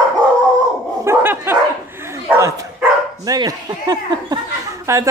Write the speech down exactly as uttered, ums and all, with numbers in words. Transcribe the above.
Next. I